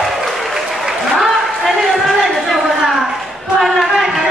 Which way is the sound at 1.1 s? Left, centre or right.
Centre.